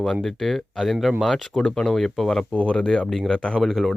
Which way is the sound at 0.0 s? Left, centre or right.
Centre.